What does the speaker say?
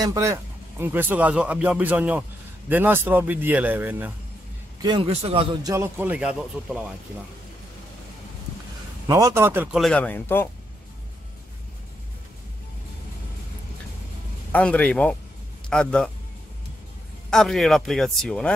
Sempre in questo caso abbiamo bisogno del nostro OBD11, che in questo caso già l'ho collegato sotto la macchina. Una volta fatto il collegamento, andremo ad aprire l'applicazione.